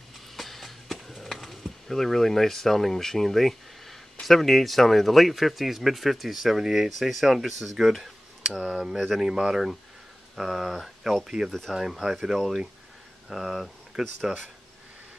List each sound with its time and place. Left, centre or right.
0.4 s music: centre
1.2 s speech: centre
10.3 s speech: centre